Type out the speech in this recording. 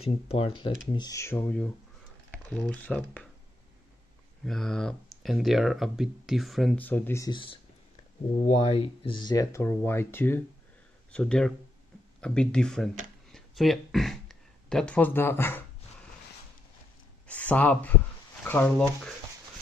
Part, let me show you close up, and they are a bit different. So this is YZ or Y2, so they're a bit different. So yeah, that was the Saab Carlock.